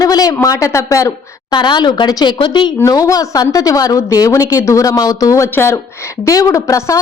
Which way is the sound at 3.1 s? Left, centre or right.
Left.